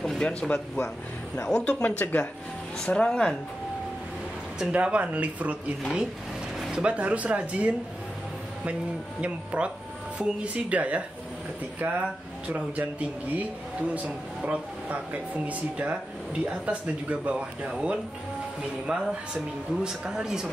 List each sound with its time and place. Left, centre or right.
0.0 s speech: centre
4.6 s speech: centre
6.7 s speech: centre
9.2 s speech: centre